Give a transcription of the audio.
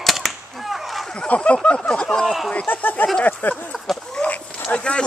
Holy shit. Hey guys.